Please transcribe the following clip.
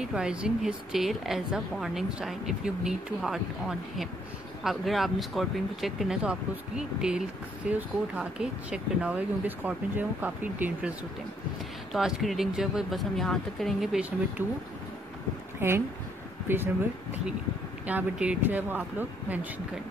Raising his tail as a warning sign if you need to hard on him. अगर आपने scorpion को check करना है तो आपको उसकी टेल से उसको उठा के चेक करना होगा, क्योंकि स्कॉर्पियन जो है वो काफ़ी डेंजरस होते हैं। तो आज की रीडिंग जो है वो बस हम यहाँ तक करेंगे, page number 2 and page number 3। यहाँ पे डेट जो है वो आप लोग मेंशन करें।